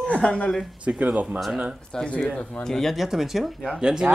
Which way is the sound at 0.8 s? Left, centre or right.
Right.